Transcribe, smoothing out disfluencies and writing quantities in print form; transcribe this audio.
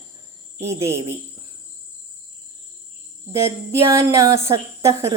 ഈ ദേവി. ദദ്യാന്നാസക്തഹൃ.